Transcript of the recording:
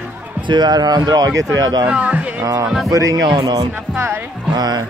Tyvärr har han dragit redan. Ja, får ringa honom. Nej.